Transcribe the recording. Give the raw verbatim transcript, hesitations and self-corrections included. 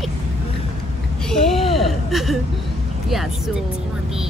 Yeah, so.